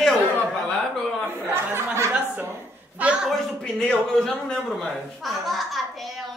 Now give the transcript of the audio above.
É uma palavra ou é uma frase? Faz uma redação. Depois do pneu, eu já não lembro mais. Fala até.